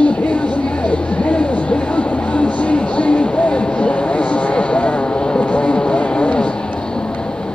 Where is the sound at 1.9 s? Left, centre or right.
Left.